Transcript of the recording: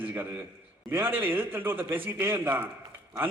இருக்காரு. மேடையில எதிர்த்து ஒருத்தர் பேசிக்கிட்டே இருந்தான்.